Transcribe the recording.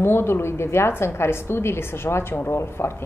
Modului de viață în care studiile să joace un rol foarte